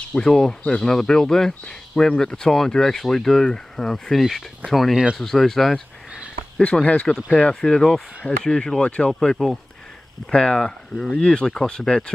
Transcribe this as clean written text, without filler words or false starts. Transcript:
With all, there's another build there. We haven't got the time to actually do finished tiny houses these days. This one has got the power fitted off. As usual, I tell people the power usually costs about